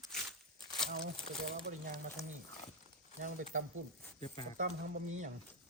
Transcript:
เอา แสดงว่าบ่ได้ย่างมาทางนี้ ย่างไปตำพุ่น เดี๋ยวปาก ตำทางบ่มีหยัง